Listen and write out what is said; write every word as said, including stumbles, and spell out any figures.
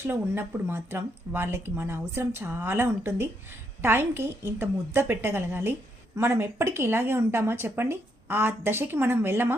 లో ఉన్నప్పుడు మాత్రం వాళ్ళకి మన అవసరం చాలా ఉంటుంది. టైంకి ఇంత ముద్ద పెట్టగలగాలి. మనం ఎప్పటికీ ఇలాగే ఉంటామా చెప్పండి? ఆ దశకి మనం వెళ్ళమా?